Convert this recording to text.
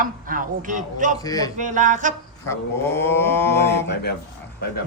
โอเค จบ หมดเวลาครับ ครับผม มื้อนี้ไปแบบ